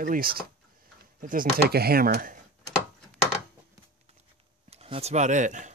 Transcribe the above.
At least it doesn't take a hammer. That's about it.